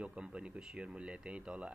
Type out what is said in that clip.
यो कम्पनीको सेयर मूल्य त्यहीँ तल।